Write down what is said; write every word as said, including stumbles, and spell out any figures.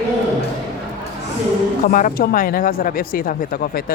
เข้ามารับชมใหม่นะครับสำหรับ FC ทางเพจตะกร้อไฟเตอร์.